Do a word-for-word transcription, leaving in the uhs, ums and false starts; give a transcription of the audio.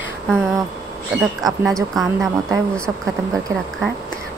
मतलब अपना जो काम धाम होता है वो सब ख़त्म करके रखा है।